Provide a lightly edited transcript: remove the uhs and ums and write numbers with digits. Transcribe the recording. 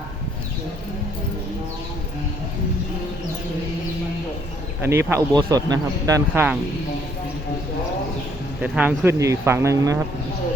อันนี้พระอุโบสถนะครับ ด้านข้าง แต่ทางขึ้นอยู่อีกฝั่งหนึ่งนะครับ